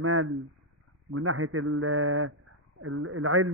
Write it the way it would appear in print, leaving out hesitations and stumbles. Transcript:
من ناحية العلم.